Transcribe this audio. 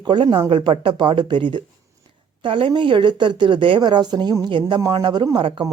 கொள்ள நாங்கள் பட்ட பாடு பெரிது. தலைமை எழுத்தர் திரு தேவராசனையும் எந்த மாணவரும் மறக்க.